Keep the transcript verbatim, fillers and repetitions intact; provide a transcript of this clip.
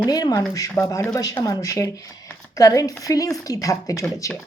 মনের মানুষ বা ভালোবাসা মানুষের কারেন্ট ফিলিংস কী থাকতে চলেছে।